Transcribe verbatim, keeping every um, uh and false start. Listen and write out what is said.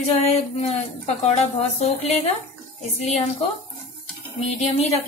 जो है पकौड़ा बहुत सोख लेगा, इसलिए हमको मीडियम ही रख।